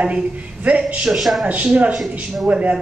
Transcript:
ושושנה שרירא שתשמעו עליה.